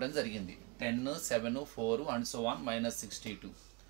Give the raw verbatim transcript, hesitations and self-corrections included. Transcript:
జరిగింది. Ten seven four and so on minus sixty two.